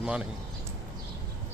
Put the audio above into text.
Morning.